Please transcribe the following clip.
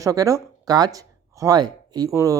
কাজ হয় এই।